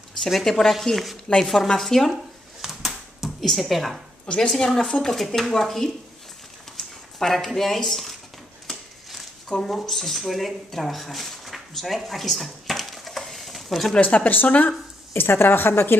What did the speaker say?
Se mete por aquí la información y se pega. Os voy a enseñar una foto que tengo aquí para que veáis cómo se suele trabajar. Vamos a ver, aquí está. Por ejemplo, esta persona está trabajando aquí.